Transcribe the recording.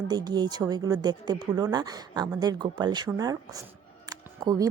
গিয়ে এই ছবিগুলো দেখতে ভুলো না। আমাদের গোপাল সোনার খুবই।